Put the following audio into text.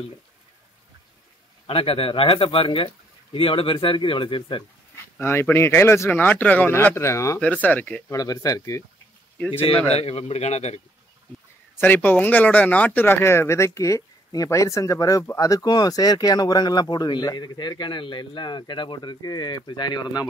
இல்லை. ஆனால் அதை ரகத்தை பாருங்க, இது எவ்வளோ பெருசாக இருக்குது, எவ்வளோ பெருசாக இருக்குது. இப்போ நீங்கள் கையில் வச்சிருக்க நாட்டு ரகம் நல்லா நாட்டு ரகம் பெருசாக இருக்குது, எவ்வளோ பெருசாக இருக்குது, இது இது இப்படி காணாதான் இருக்குது. சரி, இப்போ உங்களோட நாட்டு ரக விதைக்கு நீங்கள் பயிர் செஞ்ச பிறகு அதுக்கும் செயற்கையான உரங்கள்லாம் போடுவீங்களா? இதுக்கு செயற்கையான இல்லை, எல்லாம் கெடை போட்டிருக்கு. இப்போ சாணி உரம் தான்.